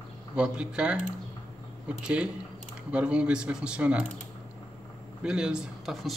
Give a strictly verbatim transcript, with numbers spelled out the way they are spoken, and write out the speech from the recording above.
Vou aplicar, ok. Agora vamos ver se vai funcionar. Beleza, tá funcionando.